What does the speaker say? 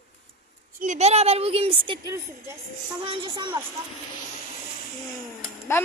Şimdi beraber bugün bisikletleri süreceğiz. Talha, önce sen başla. Ben.